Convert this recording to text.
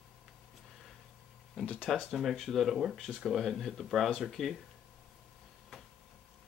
And to test and make sure that it works, just go ahead and hit the browser key.